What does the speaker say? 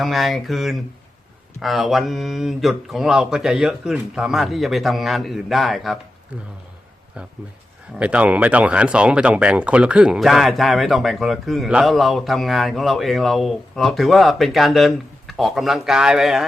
ำงานกลางคืน วันหยุดของเราก็จะเยอะขึ้น สามารถที่จะไปทำงานอื่นได้ครับ ครับไม่ต้องหารสองไม่ต้องแบ่งคนละครึ่งไม่ต้อง ใช่ใช่ไม่ต้องแบ่งคนละครึ่ง รับ แล้วเราทำงานของเราเองเราถือว่าเป็นการเดินออกกำลังกายไปนะ